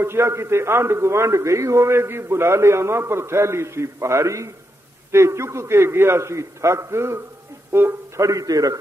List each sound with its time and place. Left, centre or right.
0.0 s a man's voice: right
8.2 s a man's voice: right